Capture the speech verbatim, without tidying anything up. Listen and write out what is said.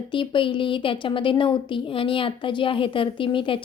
ती पहिली त्याच्यामध्ये नव्हती आणि आता जी आहे तर ती मी त्याच्या.